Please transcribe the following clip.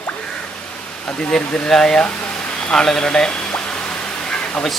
അതിദരിദ്രരായ ആളുകളുടെ.